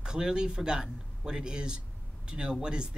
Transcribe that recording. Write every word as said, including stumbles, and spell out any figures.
Clearly forgotten what it is to know what is.